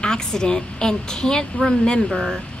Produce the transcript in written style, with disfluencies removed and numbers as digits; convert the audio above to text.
Accident and can't remember.